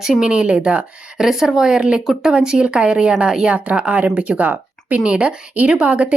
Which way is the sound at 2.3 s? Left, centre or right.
Centre.